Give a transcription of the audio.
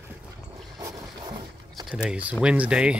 Today's Wednesday,